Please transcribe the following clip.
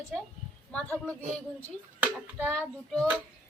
মাথাগুলো দিয়েই গুনছি, একটা, দুটো।